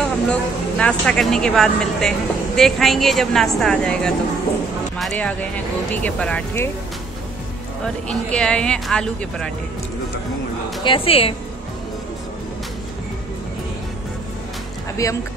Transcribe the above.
हम लोग नाश्ता करने के बाद मिलते हैं, देखाएंगे जब नाश्ता आ जाएगा। तो हमारे आ गए हैं गोभी के पराठे और इनके आए हैं आलू के पराठे। कैसे हैं? अभी हम।